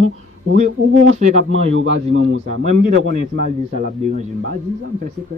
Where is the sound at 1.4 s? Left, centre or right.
Right.